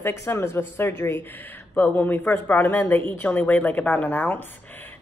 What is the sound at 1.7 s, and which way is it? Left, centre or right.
Speech, left.